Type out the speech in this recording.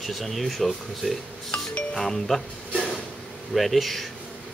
Which is unusual because it's amber, reddish.